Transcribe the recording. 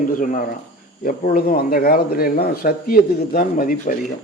என்று சொன்னாராம். எப்பொழுதும் அந்த காலத்துல எல்லாம் சத்தியத்துக்கு தான் மதிப்பு அதிகம்.